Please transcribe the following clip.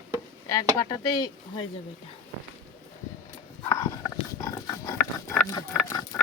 এক বাটাতেই হয়ে যাবে এটা।